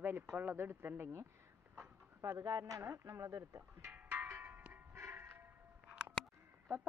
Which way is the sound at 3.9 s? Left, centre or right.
Right.